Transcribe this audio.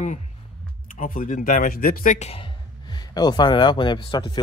Hopefully it didn't damage the dipstick. I will find it out when I start to fill.